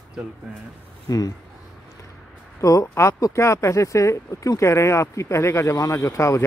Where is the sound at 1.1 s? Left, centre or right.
Left.